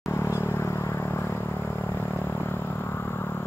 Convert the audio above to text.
(no speech)